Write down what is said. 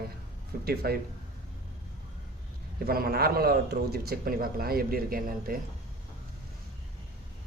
55. இப்போ நம்ம normal water ஊற்றி செக் பண்ணி பார்க்கலாம் எப்படி இருக்குது என்னன்ட்டு.